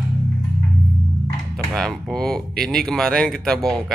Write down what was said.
Lampu ini kemarin kita bongkar.